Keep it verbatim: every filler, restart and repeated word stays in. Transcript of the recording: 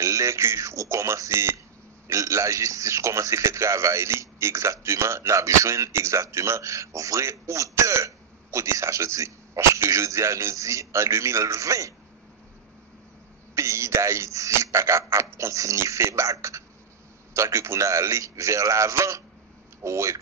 Lè ke ou kòmanse, la jistis kòmanse fè travay li, egzakteman, n ap jwenn egzakteman vrè otè kote sa soti. Paske jodi a nou di an de mil ven, peyi d'Ayiti pa ka ap kontinye fè bak, tant ke pou nou ale vers l'avant, ou wè.